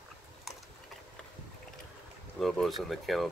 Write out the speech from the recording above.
Lobo's in the kennel